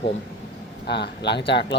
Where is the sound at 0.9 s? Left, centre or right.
Left.